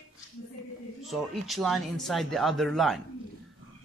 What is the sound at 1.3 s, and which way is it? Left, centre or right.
A man's voice, centre.